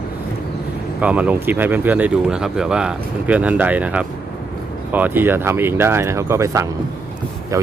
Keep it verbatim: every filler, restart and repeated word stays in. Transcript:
ก็มาลงคลิปให้เพื่อนๆได้ดูนะครับเผื่อว่าเพื่อนๆท่านใดนะครับ พอที่จะทำเองได้นะครับ ก็ไปสั่ง